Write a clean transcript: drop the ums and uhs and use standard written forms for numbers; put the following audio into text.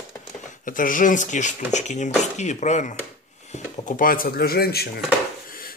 Это женские штучки, не мужские, правильно? Покупаются для женщины.